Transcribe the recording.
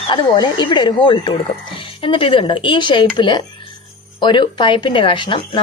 അതുപോലെ ഇവിടെ ഒരു ഹോൾ ഇട്ട് കൊടുക്കും. എന്നിട്ട് ഇതുണ്ടോ, ഈ ഷേപ്പിൽ ഒരു പൈപ്പിന്റെ കഷ്ണം.